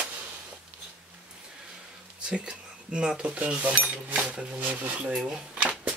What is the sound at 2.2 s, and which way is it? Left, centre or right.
Speech, right.